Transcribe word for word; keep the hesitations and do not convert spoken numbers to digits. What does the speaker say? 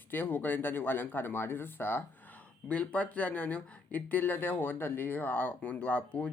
ಎಷ್ಟೇ ಹೂಗಳಿಂದ ನೀವು ಅಲಂಕಾರ ಮಾಡಿದರೂ ಸಹ ಬಿಲ್ಪತ್ರೆಯನ್ನು ನೀವು ಇಟ್ಟಿಲ್ಲದೆ ಹೋದಲ್ಲಿ ಆ ಒಂದು ಆ ಪೂಜೆ.